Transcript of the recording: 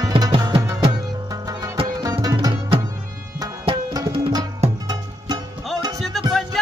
او چې د.